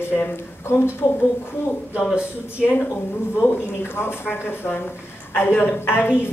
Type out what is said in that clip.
FM compte pour beaucoup dans le soutien aux nouveaux immigrants francophones à leur arrivée.